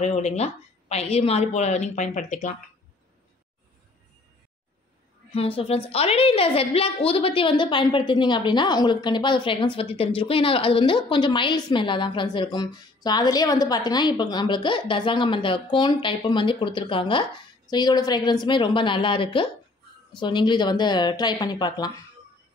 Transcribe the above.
இல்லைங்களா, இது மாதிரி போல் நீங்கள் பயன்படுத்திக்கலாம். So friends, already இந்த ஜெட் பிளாக் ஊதுபத்தி வந்து பயன்படுத்தியிருந்தீங்க அப்படின்னா உங்களுக்கு கண்டிப்பாக அது ஃப்ரெக்ரன்ஸ் பற்றி தெரிஞ்சிருக்கும். ஏன்னா அது வந்து கொஞ்சம் மைல்ட் ஸ்மெல்லாக தான் ஃப்ரெண்ட்ஸ் இருக்கும். ஸோ அதிலே வந்து பார்த்திங்கன்னா இப்போ நம்மளுக்கு தசாங்கம் அந்த கோன் டைப்பும் வந்து கொடுத்துருக்காங்க. ஸோ இதோட ஃப்ரெக்ரன்ஸுமே ரொம்ப நல்லா இருக்குது. ஸோ நீங்களும் இதை வந்து ட்ரை பண்ணி பார்க்கலாம்.